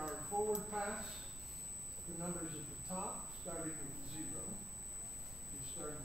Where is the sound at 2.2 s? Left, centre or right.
Centre.